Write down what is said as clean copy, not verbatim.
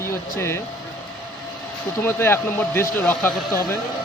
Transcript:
হচ্ছে প্রথমত 1 নম্বর দেশটা রক্ষা করতে হবে।